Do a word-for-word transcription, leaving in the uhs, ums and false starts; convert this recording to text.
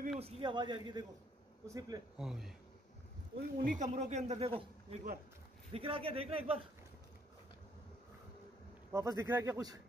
भी उसकी आवाज आ रही है, देखो उसी प्ले हाँ भैया। उन्हीं कमरों के अंदर देखो एक बार दिख रहा है क्या? देखना एक बार वापस दिख रहा है क्या कुछ?